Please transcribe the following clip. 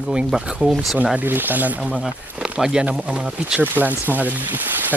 Going back home, so naa diri tanan ang mga maagyan namo ang mga pitcher plants, mga.